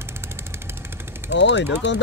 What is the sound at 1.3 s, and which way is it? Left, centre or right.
Speech, left.